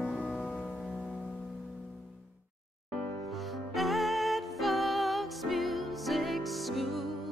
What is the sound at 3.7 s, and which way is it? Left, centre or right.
Music, centre.